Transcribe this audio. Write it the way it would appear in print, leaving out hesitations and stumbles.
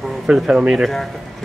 For the pedal meter.